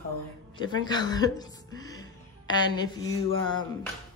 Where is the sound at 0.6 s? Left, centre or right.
Centre.